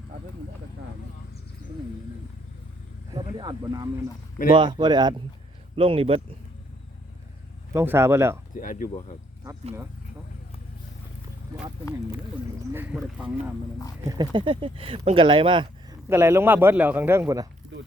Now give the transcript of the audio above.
ตาเพิ่งมันได้ตะกร้านะ เราไม่ได้อัดบ่น้ำเลยนะ บ่ได้อัด ลงนี่เบิด ลงสาเบิดแล้ว สิอัดอยู่บ่ครับ อัดเหรอ บ่อัดก็แห้งเลยบ่ได้ปังน้ำมันนะ มันก็ไหลมาก็ไหลลงมาเบิดแล้วข้างเทิงพุ่นน่ะ ดูด